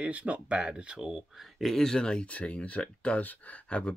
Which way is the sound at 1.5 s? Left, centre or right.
Centre.